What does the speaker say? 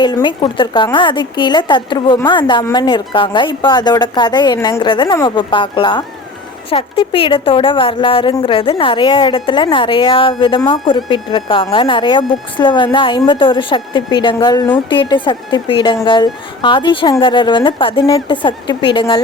ஏழுமே கொடுத்துருக்காங்க. அது கீழே தத்ரூபமாக அந்த அம்மன் இருக்காங்க. இப்போ அதோட கதை என்னங்கிறத நம்ம இப்போ பார்க்கலாம். சக்தி பீடத்தோட வரலாறுங்கிறது நிறையா இடத்துல நிறையா விதமாக குறிப்பிட்டிருக்காங்க. நிறையா புக்ஸில் வந்து 51 சக்தி பீடங்கள், 108 சக்தி பீடங்கள், ஆதிசங்கரர் வந்து 18 சக்தி பீடங்கள்.